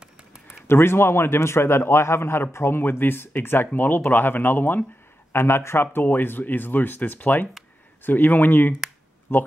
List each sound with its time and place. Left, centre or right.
0.0 s a sound: centre
0.7 s a man's voice: left
5.3 s a man's voice: left